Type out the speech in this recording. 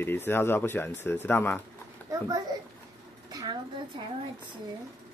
弟弟吃，他说他不喜欢吃，知道吗？如果是糖的才会吃。